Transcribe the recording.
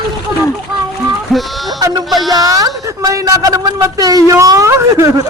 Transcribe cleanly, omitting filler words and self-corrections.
Hindi ko na po kaya. Ano ba yan? Mahina ka naman, Mateo!